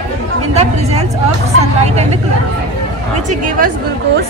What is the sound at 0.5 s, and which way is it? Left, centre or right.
Speech, right.